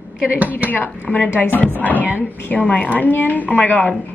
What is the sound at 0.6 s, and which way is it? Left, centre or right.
A woman's voice, left.